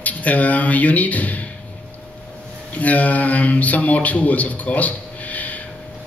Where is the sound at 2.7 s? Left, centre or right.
Left.